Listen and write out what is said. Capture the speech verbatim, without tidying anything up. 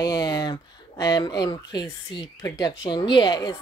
I am. I am M K C Production. Yeah, it's